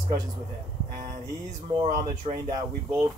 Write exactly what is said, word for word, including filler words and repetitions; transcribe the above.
Discussions with him, and he's more on the train that we both.